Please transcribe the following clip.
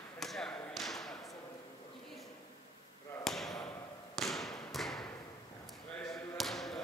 Рычаг увеличить надо, согнутой рукой. Не вижу. Раз, два. Раньше.